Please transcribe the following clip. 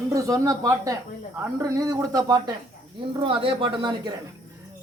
அன்று சொன்ன பாட்டேன், அன்று நீதி கொடுத்த பாட்டேன், இன்றும் அதே பாட்டன் தான் நிற்கிறேன்.